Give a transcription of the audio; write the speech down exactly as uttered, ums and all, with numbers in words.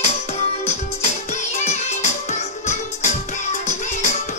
(no speech)